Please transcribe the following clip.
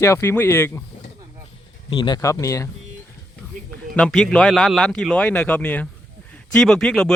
แจ่วฝีมือเอก นี่นะครับนี่ น้ำพริก100 ล้านล้านที่100นะครับนี่ จี้บักพริกระเบิด